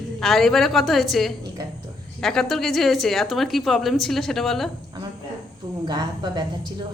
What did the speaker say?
আর এবারে কত হয়েছে? 71। 71 কেজি হয়েছে। আর তোমার কি প্রবলেম ছিল সেটা বলো। আমার খুব গা হাত পা ব্যথা ছিল।